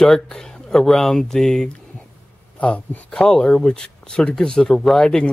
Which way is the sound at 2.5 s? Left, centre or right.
Centre.